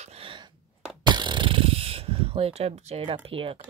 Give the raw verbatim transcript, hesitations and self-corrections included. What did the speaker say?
Wait, I'm staying up here.